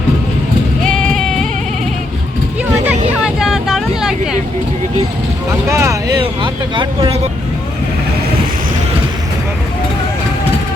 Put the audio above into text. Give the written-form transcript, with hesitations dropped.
কি মজা, কি মজা, দারুণ লাগছে। কাকা, এ হাতটা গার্ড করে রাখো।